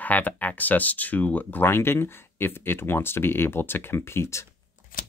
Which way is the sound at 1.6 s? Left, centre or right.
Left.